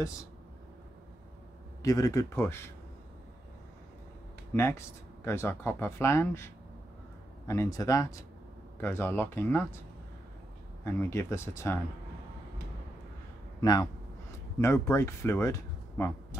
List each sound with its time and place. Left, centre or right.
1.8 s speech: centre
4.6 s speech: centre
10.8 s speech: centre
13.6 s speech: centre